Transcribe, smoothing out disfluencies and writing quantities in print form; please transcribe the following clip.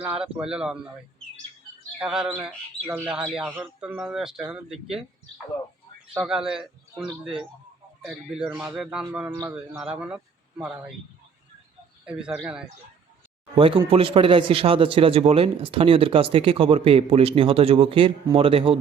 আর তোয়াইলে loan না ভাই। এ কারণে গল্লে হালি আসর মাঝে স্টেশনের দিকে সকালে কোন এক বিলের মাঝে ধান বনের মাঝে নাড়া বনত মারা ভাই এই বিচার কেন আছে। হোয়াইক্যং পুলিশ ফাঁড়ির আইসি শাহাদাত সিরাজি বলেন, স্থানীয়দের কাছ থেকে খবর পেয়ে পুলিশ নিহত যুবকের মরদেহ।